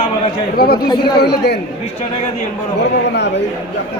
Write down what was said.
বাবা 200 টাকা হইলে দেন। 20 টাকা দিন বড়। বড় বাবা না ভাই।